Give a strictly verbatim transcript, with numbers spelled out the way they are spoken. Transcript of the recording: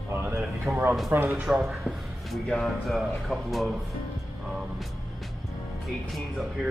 Uh, and then if you come around the front of the truck, we got uh, a couple of um, eighteens up here.